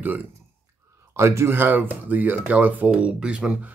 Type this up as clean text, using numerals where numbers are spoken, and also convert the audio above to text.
Do. I do have the Gallifrey Beastman.